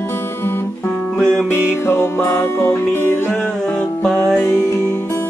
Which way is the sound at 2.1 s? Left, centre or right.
Left.